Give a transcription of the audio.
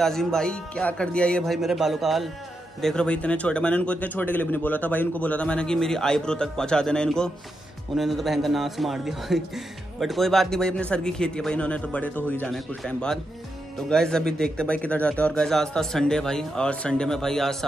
आजिम भाई क्या कर दिया ये भाई मेरे बालों का हाल, देख रहे हो भाई इतने छोटे, मैंने उनको इतने छोटे के लिए भी नहीं बोला था भाई, उनको बोला था मैंने कि मेरी आईब्रो तक पहुंचा देना इनको, उन्होंने तो भयंकर नाश मार दिया भाई। बट कोई बात नहीं भाई, अपने सर की खेती है भाई, इन्होंने तो बड़े तो हो ही जाना है कुछ टाइम बाद। तो गाइज अभी देखते भाई किधर जाते हैं। और गाइज आज था संडे भाई, और संडे में भाई आज।